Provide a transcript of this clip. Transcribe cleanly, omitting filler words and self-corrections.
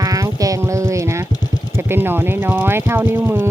างแกงเลยนะ จะเป็นหน่อน้อยๆเท่านิ้วมื